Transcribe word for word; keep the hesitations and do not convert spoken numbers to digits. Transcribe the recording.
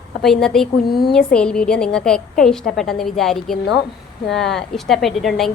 അപ്പോൾ ഇന്നത്തെ ഈ കുഞ്ഞ് സെയിൽ വീഡിയോ നിങ്ങൾക്കൊക്കെ ഇഷ്ടപ്പെട്ടെന്ന് വിചാരിക്കുന്നു. ഇഷ്ടപ്പെട്ടിട്ടുണ്ടെങ്കിൽ.